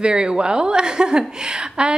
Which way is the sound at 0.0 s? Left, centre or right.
Right.